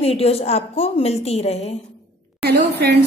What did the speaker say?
Videos आपको मिलती रहे। Hello friends,